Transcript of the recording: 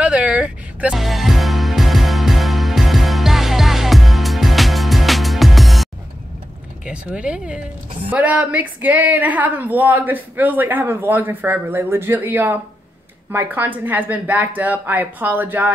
Brother. Guess who it is? What up, Mixed Gang? I haven't vlogged. It feels like I haven't vlogged in forever. Like, legitly, y'all, my content has been backed up. I apologize.